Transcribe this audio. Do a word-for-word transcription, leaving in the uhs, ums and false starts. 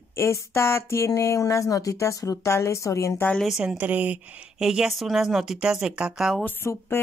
Esta tiene unas notitas frutales orientales, entre ellas unas notitas de cacao súper.